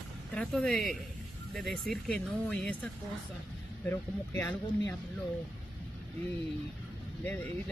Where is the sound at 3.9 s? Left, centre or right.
Centre.